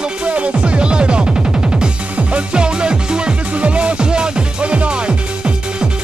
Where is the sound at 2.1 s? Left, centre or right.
Right.